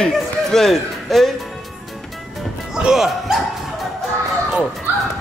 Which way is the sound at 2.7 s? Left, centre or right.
Centre.